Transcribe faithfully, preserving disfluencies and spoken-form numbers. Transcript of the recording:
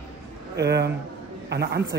Ähm, eine Anzeige.